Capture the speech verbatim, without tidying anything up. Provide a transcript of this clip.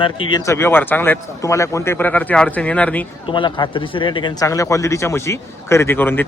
की यांचा व्यवहार चांगला आहे, तुम्हाला कोणत्याही प्रकारची अडचण येणार नाही. तुम्हाला खात्रीशीर या ठिकाणी चांगल्या क्वालिटीच्या म्हशी खरेदी करून देतील.